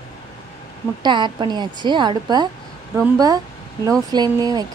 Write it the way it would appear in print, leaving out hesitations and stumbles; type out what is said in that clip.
முட்டை ஆட் பண்ணியாச்சு. அடுப்பை ரொம்ப லோ ஃப்ளேம்லேயும் வைக்க.